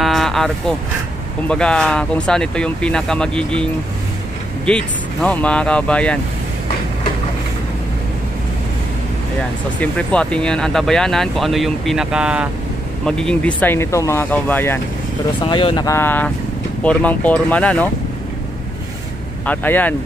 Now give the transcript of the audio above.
Arko. Kumbaga kung saan ito yung pinaka magiging gates, no, mga kababayan. Ayan, so siyempre po ating yan antabayanan kung ano yung pinaka magiging design nito, mga kababayan. Pero sa ngayon naka pormang porma na, no. At ayan.